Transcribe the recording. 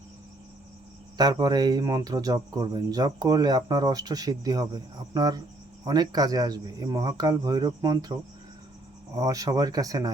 তারপরে এই মন্ত্র জপ করবেন। জপ করলে আপনার অষ্টসিদ্ধি হবে, আপনার অনেক কাজে আসবে। এই মহাকাল ভৈরব মন্ত্র সবার কাছে নাই।